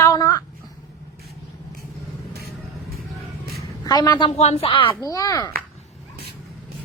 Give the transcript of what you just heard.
าเนาะ ใครมาทำความสะอาดเนี่ย